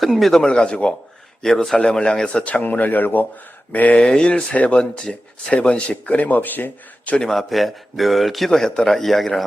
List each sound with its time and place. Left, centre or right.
0.2 s speech: centre
0.4 s speech: left
1.4 s speech: centre
1.7 s speech: left
2.4 s speech: left
3.7 s speech: left
3.9 s speech: left
6.1 s speech: left
7.3 s a man's voice: centre